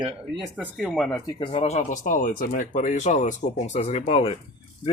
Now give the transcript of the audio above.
Є тиски в мене, тільки з гаража достали, це ми як переїжджали, скопом все згрібали.